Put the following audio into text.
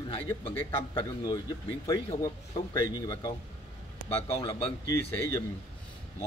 Hãy giúp bằng cái tâm tình con người, giúp miễn phí không có tốn tiền như bà con. Bà con là bên chia sẻ giùm.